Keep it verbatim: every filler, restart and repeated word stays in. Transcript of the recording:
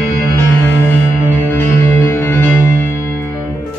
(no speech)